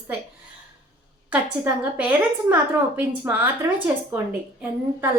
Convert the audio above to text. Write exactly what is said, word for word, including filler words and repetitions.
ఖచ్చితంగా పేరెంట్స్ని మాత్రం ఒప్పించి మాత్రమే చేసుకోండి. ఎంత.